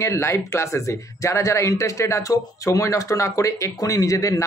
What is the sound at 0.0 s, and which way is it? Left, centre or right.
Speech, left.